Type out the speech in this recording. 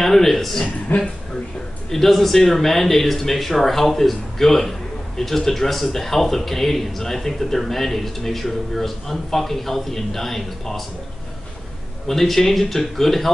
Canada is. For sure. It doesn't say their mandate is to make sure our health is good. It just addresses the health of Canadians, and I think that their mandate is to make sure that we are as unfucking healthy and dying as possible. When they change it to good health,